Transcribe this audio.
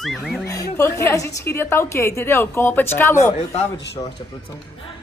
Porque a gente queria tá o quê, entendeu? Com roupa de calor. Não, eu tava de short, a produção...